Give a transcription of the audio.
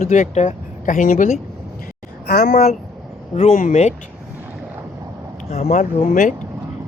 দু একটা কাহিনী বলি। আমার রুমমেট।